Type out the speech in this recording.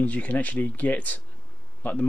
You can actually get like the